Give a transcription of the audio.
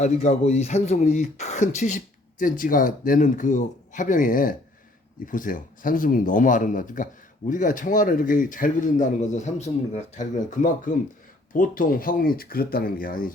하고 이 산수문 이 큰 70cm가 내는 그 화병에 보세요. 산수문이 너무 아름답죠. 그러니까 우리가 청화를 이렇게 잘 그린다는 것은 산수문을 잘 그리는 그만큼 보통 화공이 그렇다는 게 아니죠.